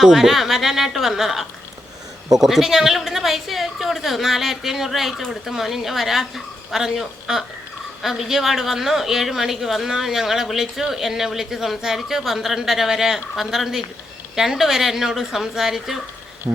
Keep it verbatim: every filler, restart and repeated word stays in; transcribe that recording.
വരാ വരാനായിട്ട് വന്നതാ. അപ്പോൾ കുറച്ച് എന്നിട്ട് ഞങ്ങൾ ഇവിടുന്ന് പൈസ അയച്ചു കൊടുത്തു, നാലായിരത്തി അഞ്ഞൂറ് രൂപ അയച്ചു കൊടുത്തു. മോനെ ഞാൻ വരാ പറഞ്ഞു. ആ ആ വിജയവാഡ് വന്നു, ഏഴ് മണിക്ക് വന്നു, ഞങ്ങളെ വിളിച്ചു, എന്നെ വിളിച്ച് സംസാരിച്ചു. പന്ത്രണ്ടര വരെ, പന്ത്രണ്ട് രണ്ട് വരെ എന്നോട് സംസാരിച്ചു.